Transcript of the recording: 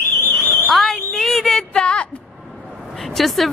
I needed that! Just a